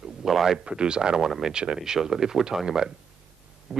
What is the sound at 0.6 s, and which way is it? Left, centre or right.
Speech, right.